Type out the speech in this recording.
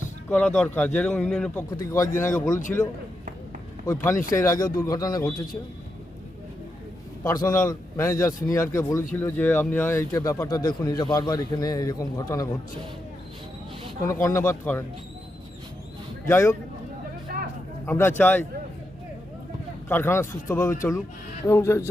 করা দরকার, যেরকম ইউনিয়নের পক্ষ থেকে কয়েকদিন আগে বলেছিল, ওই ফার্নিশটা এর আগেও দুর্ঘটনা ঘটেছে। পার্সোনাল ম্যানেজার সিনিয়রকে বলেছিল যে আপনি এইটা ব্যাপারটা দেখুন, এটা বারবার এখানে এরকম ঘটনা ঘটছে, কোনো কর্ণপাত করেনি। যাই হোক, আমরা চাই কারখানা সুস্থভাবে চলুক। এবং।